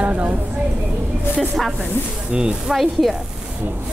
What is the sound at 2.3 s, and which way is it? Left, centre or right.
Speech, centre.